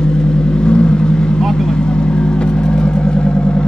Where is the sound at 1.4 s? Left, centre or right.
Centre.